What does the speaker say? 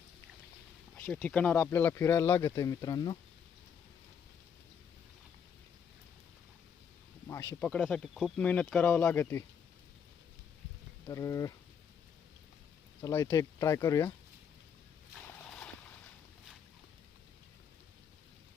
अशा ठिकाणावर आपल्याला फिरायला लागत आहे मित्रांनो. मासे पकडायसाठी खूप मेहनत करावं लागते. तर चला इथे एक ट्राय करूया.